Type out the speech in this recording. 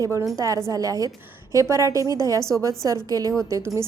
बनून तयार झाले आहेत. हे पराठे मी दह्यासोबत सर्व केले होते. तुम्ही.